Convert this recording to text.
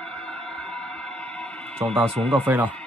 Cho ông ta xuống cà phê nào.